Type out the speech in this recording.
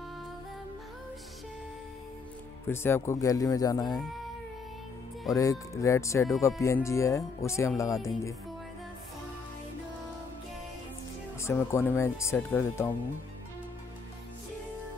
फिर से आपको गैलरी में जाना है और एक रेड शेडो का PNG है उसे हम लगा देंगे। इसे मैं कोने में सेट कर देता हूँ।